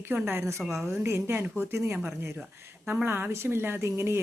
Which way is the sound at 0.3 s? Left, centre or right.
Right.